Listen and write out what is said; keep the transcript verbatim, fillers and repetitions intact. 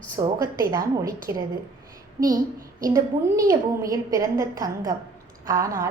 சோகத்தை தான் ஒலிக்கிறது. நீ இந்த புண்ணிய பூமியில் பிறந்த தங்கம். ஆனால்.